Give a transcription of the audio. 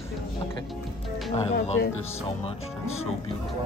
Okay. I love this so much. That's so beautiful.